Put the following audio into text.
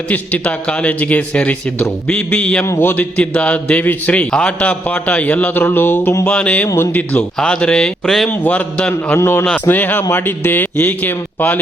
ಪ್ರತಿಷ್ಠಿತ ಕಾಲೇಜಿಗೆ ಸೇರಿಸಿದ್ರು. ಬಿಬಿಎಂ ಓದುತ್ತಿದ್ದ ದೇವಿಶ್ರೀ ಆಟ ಪಾಠ ಎಲ್ಲದರಲ್ಲೂ ತುಂಬಾನೇ ಮುಂದಿದ್ಲು. ಆದ್ರೆ ಪ್ರೇಮ್ ವರ್ಧನ್ ಅನ್ನೋನ ಸ್ನೇಹ ಮಾಡಿದ್ದೇ ಈಕೆ.